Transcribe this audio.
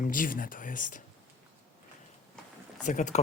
Dziwne to jest. Zagadkowe.